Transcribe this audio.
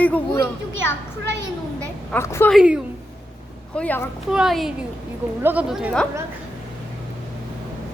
이거 뭐야? 오른쪽이 아쿠라이노인데. 아쿠아리움. 거의 아쿠아리움. 이거 올라가도 되나? 올라가.